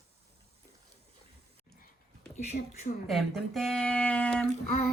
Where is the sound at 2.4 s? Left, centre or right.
Left.